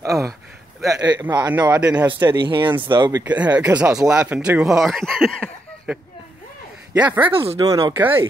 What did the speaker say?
Oh, I know I didn't have steady hands though because I was laughing too hard. Yeah, Freckles is doing okay.